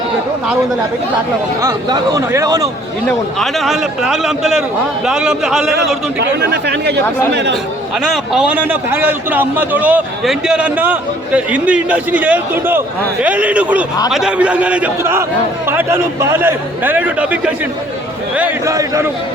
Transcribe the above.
450కి black లో కొన్నా. Black కొన్నా, ఏడ కొను? ఇన్నే కొన్నా. ఆడ హాల్లో బ్లాక్లు అమ్ముతలేరు. బ్లాక్లు అమ్మితే హాల్లో దొరుకుతుంది టికెట్. అన్న, పవన్ అన్న ఫ్యాన్ గా చూస్తున్నా. అమ్మ తోడు, ఎన్టీఆర్ అన్న హిందీ ఇండస్ట్రీని ఏలుతుండు, ఏలిండు ఇప్పుడు. అదే విధంగానే చెప్తున్నా, పాటలు బాలే, డైరెక్ట్ డబ్బింగ్ చేసిండు. ఏ ఇట్లా ఇట్లా.